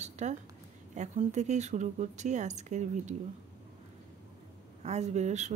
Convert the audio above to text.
এখন থেকেই শুরু করছি আজকের ভিডিও। আজ বৃহস্পতিবার।